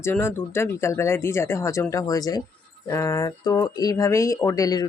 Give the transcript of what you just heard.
জন্য দুধটা বিকালবেলায় দিই যাতে হজমটা হয়ে যায়। তো এইভাবেই ওর ডেলি।